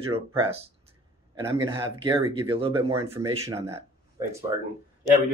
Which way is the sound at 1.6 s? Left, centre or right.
Centre.